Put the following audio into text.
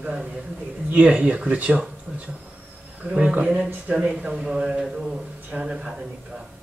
거 아니에요? 선택이 됐어요. 예, 그렇죠. 그렇죠. 그러면 얘는 주전에 있던 거에도 제한을 받으니까.